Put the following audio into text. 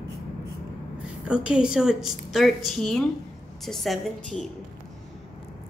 Okay, so it's 13 to 17.